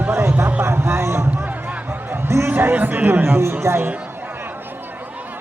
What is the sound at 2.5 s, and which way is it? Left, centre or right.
Speech, right.